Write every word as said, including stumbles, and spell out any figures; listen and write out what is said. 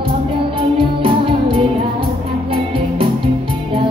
Dalamnya lautan Atlantik.